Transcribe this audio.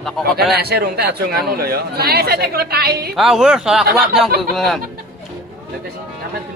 Tak kok Oke, nek ese rung teh aja nganu lho ya. Lah ese nek klethaki. Ah wis ora kuat nyong kuwi. Lah wis sampean.